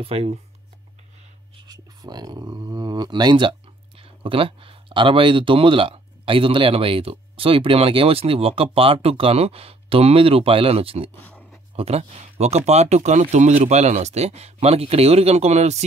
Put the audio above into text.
5 5 9 జా, ఓకేనా? 65 తొమ్మిదిల 585. సో ఇప్పుడు మనకి ఏమొచ్చింది? ఒక పార్టుకు గాను 9 రూపాయలు అని వచ్చింది. ఓకేనా? ఒక పార్టుకు గాను 9 రూపాయలు అని వస్తే మనకి ఇక్కడ ఎవరికి కనుక్కోమన్నారు? సి.